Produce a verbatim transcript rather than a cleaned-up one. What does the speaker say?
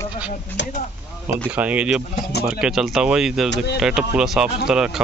और दिखाएंगे जी अब भर के चलता हुआ। इधर ट्रैक्टर पूरा साफ सुथरा रखा।